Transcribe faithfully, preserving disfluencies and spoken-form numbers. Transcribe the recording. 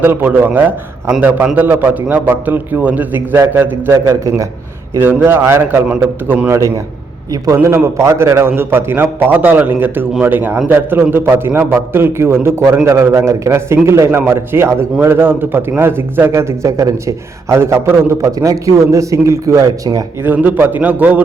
பந்தல் போடுவாங்க. அந்த பந்தலில் பார்த்தீங்கன்னா பக்தர்கள் க்யூ வந்து ஜிக்ஸாக்காக ஜிக்ஸாக்காக இருக்குங்க. இது வந்து ஆயிரங்கால் மண்டபத்துக்கு முன்னாடிங்க. இப்போ வந்து நம்ம பார்க்குற இடம் வந்து பார்த்தீங்கன்னா பாதாள லிங்கத்துக்கு முன்னாடிங்க. அந்த இடத்துல வந்து பார்த்தீங்கன்னா பக்தர்கள் கியூ வந்து குறைந்த அளவு தாங்க இருக்குது. ஏன்னா சிங்கிள் லைனாக மறிச்சு அதுக்கு முன்னாடி தான் வந்து பார்த்தீங்கன்னா ஜிக்ஸாக்காக ஜிக்ஸாக்காக இருந்துச்சு. அதுக்கப்புறம் வந்து பார்த்தீங்கன்னா கியூ வந்து சிங்கிள் கியூ ஆயிடுச்சுங்க. இது வந்து பார்த்தீங்கன்னா கோபுர.